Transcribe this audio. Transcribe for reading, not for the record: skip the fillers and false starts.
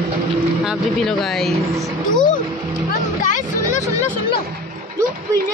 आप भी P low guys. दूध हम गाइस, सुन लो सुन लो सुन लो, दूध पीने।